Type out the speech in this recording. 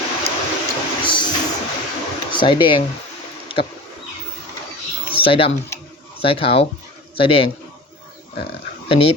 สายแดง กับ สายดำสายขาว สายแดง อันนี้